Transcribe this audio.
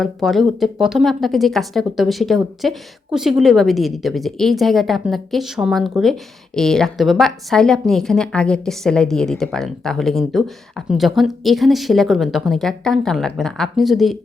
পরে হচ্ছে প্রথমে আপনাকে যে কাজটা করতে হবে সেটা হচ্ছে কুচিগুলো এভাবে দিয়ে দিতে হবে, যে এই জায়গাটা আপনাকে সমান করে রাখতে হবে, বা চাইলে আপনি এখানে আগে একটা সেলাই দিয়ে দিতে পারেন, তাহলে কিন্তু আপনি যখন এখানে সেলাই করবেন তখন এটা টান টান লাগবে না। আপনি যদি